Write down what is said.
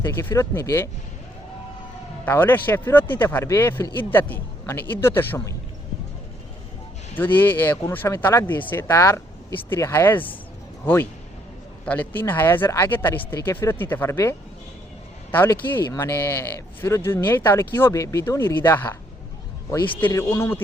স্ত্রীকে ফেরত নিবে, তাহলে সে ফেরত নিতে পারবে ফিল ইদ্দাতি, মানে ইদ্দতের সময়। যদি কোনো স্বামী তালাক দিয়েছে, তার স্ত্রী হায়েজ হই, তাহলে 3 হায়েজের আগে তার স্ত্রীকে ফেরত নিতে পারবে। তাহলে কি মানে ফেরত যদি নেই তাহলে কি হবে? বিদুনি রিদাহা, ওই স্ত্রীর অনুমতি।